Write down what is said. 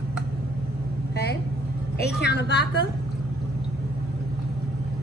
Okay, 8 count of vodka.